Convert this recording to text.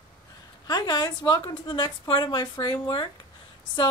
Hi guys, welcome to the next part of my framework. So